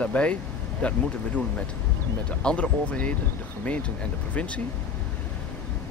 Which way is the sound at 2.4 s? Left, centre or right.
Centre.